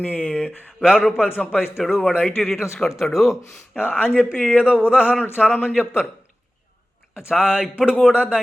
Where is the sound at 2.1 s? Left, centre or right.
Left.